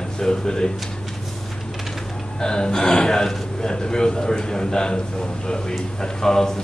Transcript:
Field Billy. And we were originally having Dan in the film, but we had Carlos.